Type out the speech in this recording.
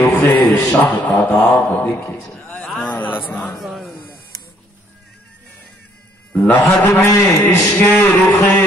रुखे शाह का दाग लेके चले। लहद में इश्के रुखे।